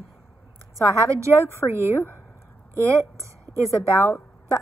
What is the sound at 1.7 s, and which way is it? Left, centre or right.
Speech, right.